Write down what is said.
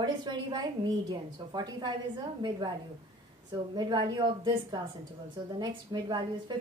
What is 25? Median. So 45 is a mid value. So mid value of this class interval. So the next mid value is